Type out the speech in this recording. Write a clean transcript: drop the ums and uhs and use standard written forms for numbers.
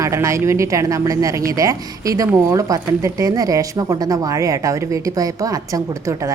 നടണം. അതിന് വേണ്ടിയിട്ടാണ് നമ്മളിന്ന് ഇറങ്ങിയത്. ഇത് മോള് പത്തനംതിട്ടയിൽ നിന്ന് രേഷ്മ കൊണ്ടുവന്ന വാഴയാട്ടോ. അവർ വീട്ടിൽ പോയപ്പോൾ അച്ഛൻ കൊടുത്തു വിട്ടതാണ്.